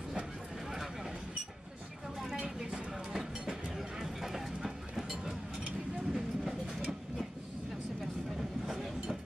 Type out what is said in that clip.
Does she go with Mavis? Yes, that's the best friend.